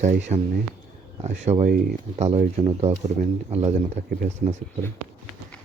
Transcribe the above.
যাই সামনে। আর সবাই তালয়ের জন্য দোয়া করবেন, আল্লাহ যেন তাকে বেহেশত নসিব করে।